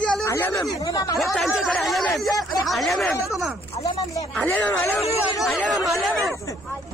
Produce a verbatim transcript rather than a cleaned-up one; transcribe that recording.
Alia ma'am, बहुत time से खड़े। Alia ma'am, Alia ma'am, Alia ma'am, Alia ma'am, Alia ma'am, Alia ma'am.